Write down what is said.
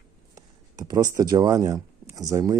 Te proste działania zajmują.